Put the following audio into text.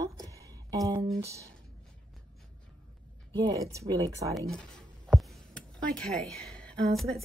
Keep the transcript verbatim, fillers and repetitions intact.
And yeah, it's really exciting. Okay, uh, so that's